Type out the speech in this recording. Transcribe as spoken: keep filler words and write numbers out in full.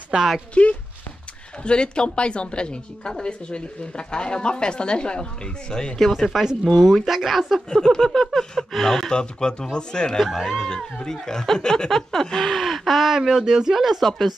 Está aqui. Joelito que é um paizão pra gente. Cada vez que o Joelito vem pra cá é uma festa, né, Joel? É isso aí. Porque você faz muita graça. Não tanto quanto você, né? Mas a gente brinca. Ai, meu Deus. E olha só, pessoal.